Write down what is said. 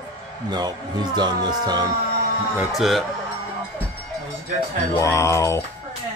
No, he's done this time. That's it. That was a good title. Wow.